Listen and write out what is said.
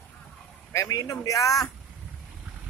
Pengen minum dia.